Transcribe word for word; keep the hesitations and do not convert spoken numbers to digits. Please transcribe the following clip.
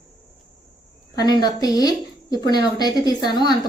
పన్నెండు వస్తాయి. ఇప్పుడు నేను ఒకటైతే తీసాను. అంత.